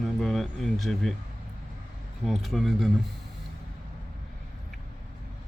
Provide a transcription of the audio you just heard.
Böyle ince bir kontrol edelim.